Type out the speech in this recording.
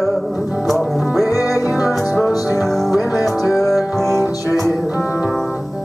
Walking where you weren't supposed to and left a clean trail.